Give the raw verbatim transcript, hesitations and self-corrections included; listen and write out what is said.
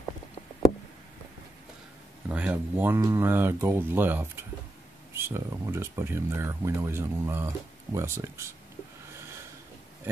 And I have one uh, gold left, so we'll just put him there. We know he's in uh, Wessex.